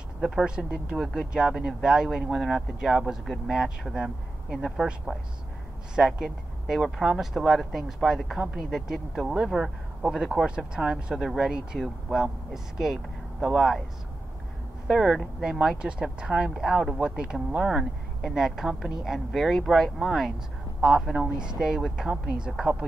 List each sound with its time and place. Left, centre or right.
0.2 s speech: centre
14.9 s speech: centre